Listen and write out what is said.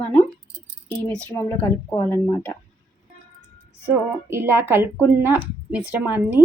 మనం ఈ మిశ్రమంలో కలుపుకోవాలన్నమాట. సో ఇలా కలుపుకున్న మిశ్రమాన్ని.